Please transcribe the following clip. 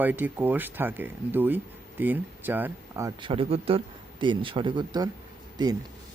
কয়টি কোষ থাকে? 2, 3, 4, 8। সঠিক উত্তর 3। সঠিক উত্তর 3।